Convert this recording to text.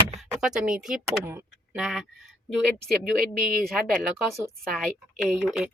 แล้วก็จะมีที่ปุ่มนะคะ US เสียบ USB ชาร์จแบตแล้วก็สาย AUX.